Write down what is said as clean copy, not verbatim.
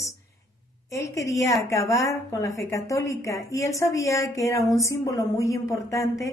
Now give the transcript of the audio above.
Él quería acabar con la fe católica y él sabía que era un símbolo muy importante.